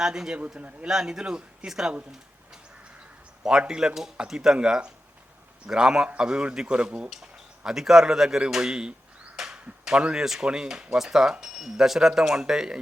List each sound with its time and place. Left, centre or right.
0.0 s speech: centre
0.6 s a man's voice: right
0.9 s speech: centre
3.6 s speech: centre